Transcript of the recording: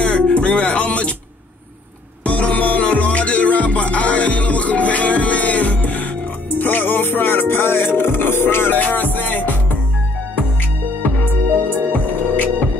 Bring it back. I'm a put them on the largest rapper, I ain't no comparing me. Plug on front of pie, on the front of everything.